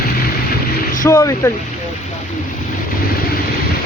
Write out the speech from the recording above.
Що, Віталій?